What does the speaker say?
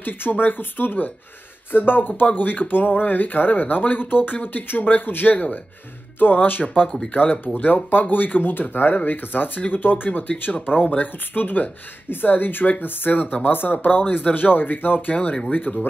Че умрех от студ, бе. След малко пак го вика по едно време, вика, аре бе, нама ли го този климатик, че умрех от жега, бе? То нашия пак обикаля по отдел, пак го вика мутрета, айде бе, вика, заци ли го този климатик, че направо умрех от студ, бе. И сега един човек на съседната маса направо не издържал и викнал келнера и му вика, добре,